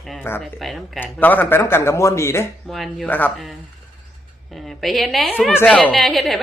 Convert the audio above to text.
นะครับ ได้ไปนำกัน แต่ว่าคันไปนำกันก็ม่วนดีเด้ ม่วนอยู่ นะครับ ไปเฮ็ดแหน่ ซุ่มแซว ไปเฮ็ดแหน่เฮ็ดให้